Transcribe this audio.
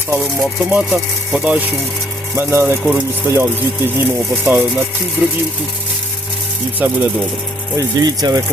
Ставимо автомата, в подальшому в мене на корові стояв, звідти знімемо, поставив на цю дробілку, і все буде добре. Ось дивіться,